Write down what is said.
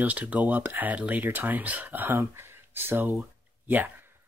To go up at later times. So yeah.